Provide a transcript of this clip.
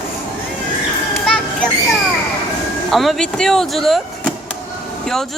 Ama bitti yolculuk. Yolculuk.